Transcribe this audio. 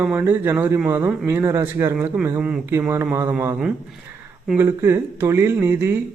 ஆண்டு ஜனவரி மாதம் மீன ராசிக்காரங்களுக்கு மிகவும் முக்கியமான மாதமாகும். உங்களுக்கு தொழில், நிதி,